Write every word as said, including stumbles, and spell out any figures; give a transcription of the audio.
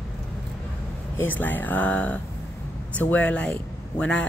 It's like, uh, to where like when I